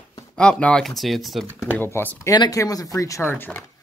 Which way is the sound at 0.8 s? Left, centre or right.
Centre.